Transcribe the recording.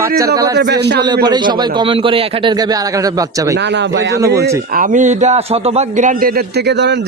বাচ্চার colour change হলে পরেই সবাই কমেন্ট করে এক হাটের গাবে আর এক হাটের বাচ্চা ভাই। না না ভাই, এর জন্য বলছি। আমি এটা শতভাগ গ্যারান্টি, এটার থেকে ধরেন।